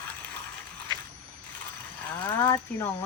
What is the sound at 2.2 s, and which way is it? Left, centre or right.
Speech, centre.